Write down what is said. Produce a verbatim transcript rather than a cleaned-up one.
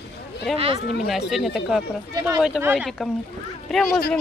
Прямо возле меня. Сегодня такая... Давай, давай, иди ко мне. Прямо возле.